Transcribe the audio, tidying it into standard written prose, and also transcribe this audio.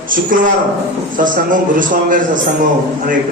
శుక్రవారం సత్సంగం గురుస్వామి గారి సత్సంగం అని.